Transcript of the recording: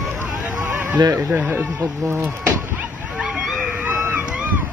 لا إله إلا الله.